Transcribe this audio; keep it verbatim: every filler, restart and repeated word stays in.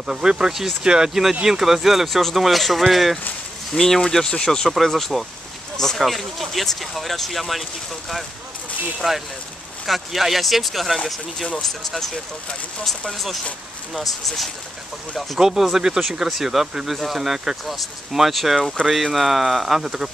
Вы практически один один, когда сделали, все уже думали, что вы минимум удержите счет. Что произошло? Рассказывай. Соперники детские говорят, что я маленький их толкаю. Неправильно это. Как я? Я семьдесят килограмм вешу, а не девяносто. Рассказывают, что я их толкаю. Им просто повезло, что у нас защита такая подгулявшая. Гол был забит очень красиво, да? Приблизительно как Классно. В матче Украина-Англия, такой.